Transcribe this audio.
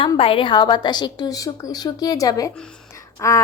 বাইরে হাওয়া বাতাস একটু শুকিয়ে যাবে। আর।